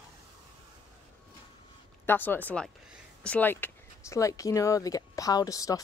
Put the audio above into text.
That's what it's like. It's like, you know, they get powder stuff.